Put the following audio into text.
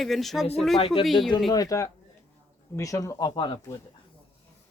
নেবেন, সবগুলোই খুবই ইউনিক। পাইকারদের জন্য এটা ভীষণ অফার আপু এটা।